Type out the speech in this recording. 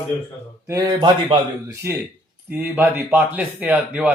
ते भादी बालदेव जोशी, ती भादी पाटलेच त्या.